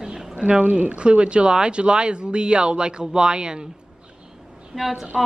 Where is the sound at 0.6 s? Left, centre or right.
Right.